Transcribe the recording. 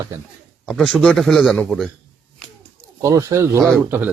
রাখেন। আপনার শুধু এটা ফেলে যান উপরে। কলসের ঝোলা গুড়টা ফেলে।